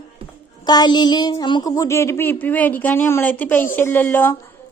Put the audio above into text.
കാലില് നമുക്ക് പുതിയൊരു പീപ്പി മേടിക്കാൻ നമ്മളടുത്ത് പൈസ ഇല്ലല്ലോ.